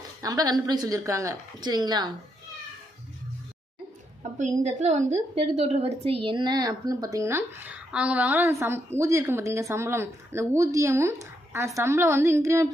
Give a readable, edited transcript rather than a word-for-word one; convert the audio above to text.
நம்மள கண்டுபிடிக்க சொல்லியிருக்காங்க. சரிங்களா? அப்போ இந்த இடத்துல வந்து பெருக்குத்தொடர் வரிசை என்ன அப்படின்னு பார்த்தீங்கன்னா, அவங்க வாங்குற அந்த ஊதியம் இருக்கும் பார்த்தீங்க, சம்பளம். அந்த ஊதியமும் அந்த சம்பளம் வந்து இன்க்ரிமெண்ட்.